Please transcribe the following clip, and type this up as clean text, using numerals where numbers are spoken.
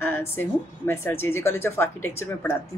से हूँ। मैं sir JJ college of architecture में पढ़ाती।